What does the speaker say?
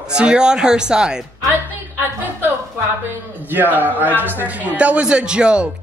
So you're on her side. I think the grabbing. Yeah, I just think you were That was a joke.